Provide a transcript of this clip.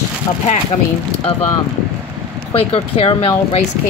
A pack, I mean, of Quaker caramel rice cake.